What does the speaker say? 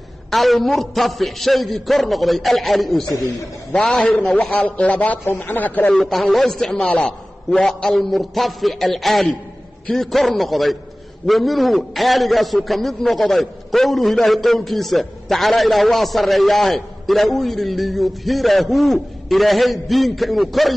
Almurtafic shaygii kor noqday, alcali oo sarreeyey. Daahirna waxaa labaad oo macnaha kaloo luqahaan loo isticmaalaa waa almurtafic alcaali, kii kor noqday. Wa minhu caaligaasuu ka mid noqday qowluhu ilaahay qowlkiisa tacaalaa, ilaah waa sarreeyaahe, ilaah uu yidhi liyudhirahu, ilaahay diinka inuu kor.